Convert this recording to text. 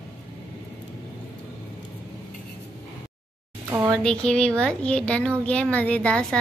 और देखिए व्यूअर्स, ये डन हो गया है मज़ेदार सा।